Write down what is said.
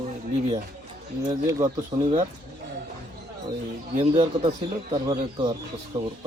Libya. Libya দিয়ে গত শনিবার ওই গেম দেওয়ার কথা ছিল, তারপরে তো আর খোঁজখবর।